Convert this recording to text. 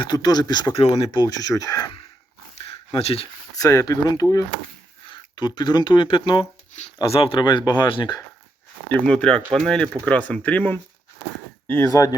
Тут теж підшпакльований пол чуть-чуть. Значить, це я підґрунтую. Тут підґрунтую пятно. А завтра весь багажник і внутряк панелі покрасим трімом. І задні.